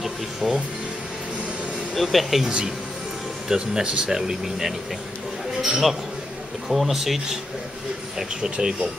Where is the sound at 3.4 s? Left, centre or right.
Centre.